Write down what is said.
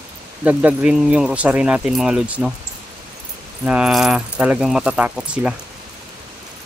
Dagdag rin yung rosary natin mga lods, no, na talagang matatakot sila.